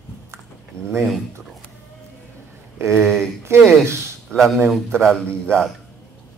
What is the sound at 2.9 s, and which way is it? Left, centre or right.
Speech, centre.